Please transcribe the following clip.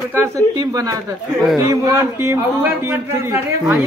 प्रकार से टीम बनाया था, team 1, team 2, team 3।